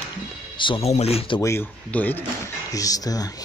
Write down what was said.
So normally the way you do it is just